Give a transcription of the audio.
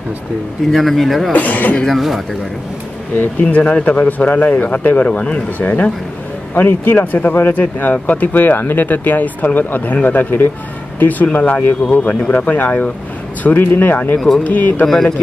तिनजना मिलेर एकजनालाई हत्या गर्यो। ए, तिनजनाले तपाईँको छोरालाई हत्या गर्यो भनौँ न त्यसो होइन। अनि के लाग्छ तपाईँलाई चाहिँ? कतिपय हामीले त त्यहाँ स्थलगत अध्ययन गर्दाखेरि त्रिशुलमा लागेको हो भन्ने कुरा पनि आयो, छुरीले नै हानेको हो कि तपाईँलाई के?